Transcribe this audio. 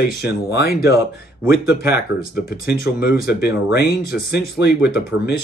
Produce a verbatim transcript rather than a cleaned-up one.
Lined up with the Packers. The potential moves have been arranged essentially with the permission